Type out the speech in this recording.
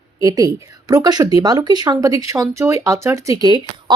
এতেই প্রকাশ্য দিবালোকে সাংবাদিক সঞ্জয় আচার্যকে।